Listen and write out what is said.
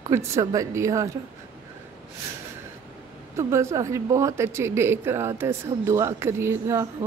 कुछ समझ नहीं आ रहा। तो बस आज बहुत अच्छी नेक रात है, सब दुआ करिएगा।